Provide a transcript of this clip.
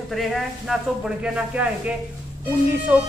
सुथरे हैं, ना चोभण के ना क्या है के। 1900।